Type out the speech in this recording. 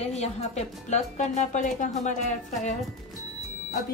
यहाँ पे प्लग करना पड़ेगा हमारा एयर फ्रायर। अब।